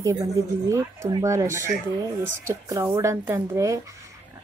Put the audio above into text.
ಬಂದಿದ್ದೀವಿ. ತುಂಬ ರಶ್ ಇದೆ. ಎಷ್ಟು ಕ್ರೌಡ್ ಅಂತಂದರೆ.